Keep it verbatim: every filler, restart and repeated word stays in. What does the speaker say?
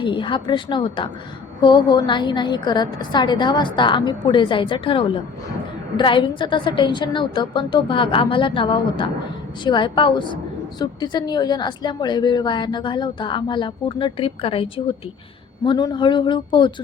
हा प्रश्न होता. हो हो, नाही नाही करत साडेदहा वाजता आम्ही पुढे जायचं ठरवलं. ड्रायव्हिंगचं तसं टेन्शन नव्हतं, पण तो भाग आम्हाला नवा होता. शिवाय पाऊस. सुट्टीचं नियोजन असल्यामुळे वेळ वाया न घालवता आम्हाला पूर्ण ट्रिप करायची होती. म्हणून हळूहळू पोहोचून.